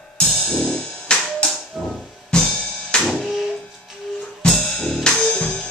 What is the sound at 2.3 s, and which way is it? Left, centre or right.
Music, centre.